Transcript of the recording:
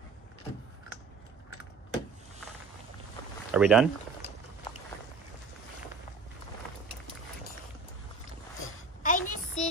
Are we done? I just